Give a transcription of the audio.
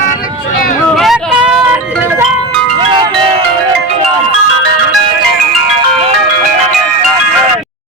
एकच.